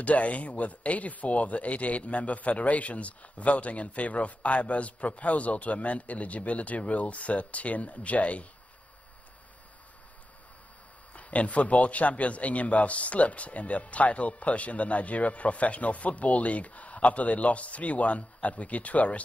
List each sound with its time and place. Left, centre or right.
0.0 s speech: left
11.1 s speech: left